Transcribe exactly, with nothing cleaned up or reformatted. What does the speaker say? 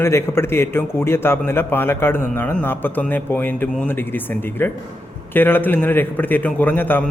രേഖപ്പെടുത്തിയ ഏറ്റവും കൂടിയ താപനില പാലക്കാട് നിന്നാണ്, നാൽപ്പത്തൊന്ന് പോയിൻറ്റ് മൂന്ന് ഡിഗ്രി സെൻറ്റിഗ്രേഡ്. കേരളത്തിൽ ഇന്നലെ രേഖപ്പെടുത്തിയ ഏറ്റവും കുറഞ്ഞ താപനില.